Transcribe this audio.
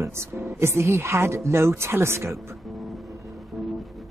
Is that he had no telescope.